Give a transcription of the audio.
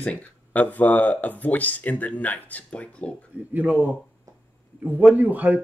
Think of A Voice in the Night by Kloak? You know, when you hype